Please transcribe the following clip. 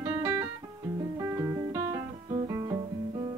(no speech)